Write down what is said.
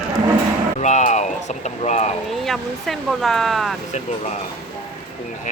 ลาวส้มตำลาว อันนี้ยำวุ้นเส้นโบราณ เส้นโบราณกุ้งแห้ง